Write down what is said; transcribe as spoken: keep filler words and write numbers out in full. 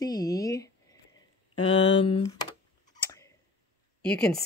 See, um, you can